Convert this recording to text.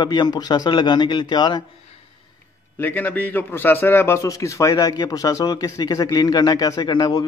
अभी हम प्रोसेसर लगाने के लिए तैयार हैं, लेकिन अभी जो प्रोसेसर है बस उसकी सफाई रह गई है। प्रोसेसर को किस तरीके से क्लीन करना है, कैसे करना है, वो भी।